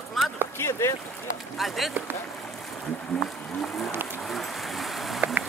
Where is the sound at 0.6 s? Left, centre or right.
Left.